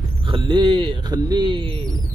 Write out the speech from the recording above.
خلي.